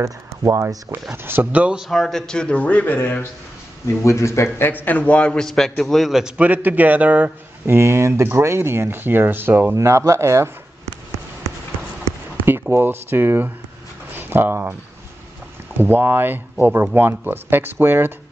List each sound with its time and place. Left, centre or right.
0.0 s speech: right
1.1 s speech: right
1.5 s a man's voice: right
1.9 s a man's voice: centre; by 3.3 s left
3.8 s a man's voice: left; by 6.3 s centre
6.3 s a man's voice: right
7.6 s speech: right
9.8 s speech: right
12.4 s speech: right
15.8 s speech: right